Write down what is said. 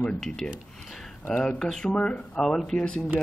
Detail. Customer اول کی است اینجا.